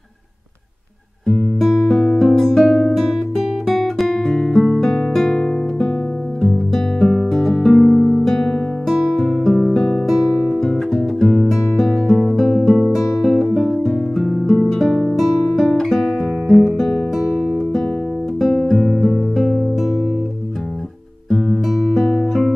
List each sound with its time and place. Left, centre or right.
1.2 s music: centre
3.6 s guitar: centre
4.6 s music: centre
9.8 s music: centre
10.0 s guitar: centre
11.0 s music: centre
15.8 s guitar: centre
19.1 s music: centre
21.3 s music: centre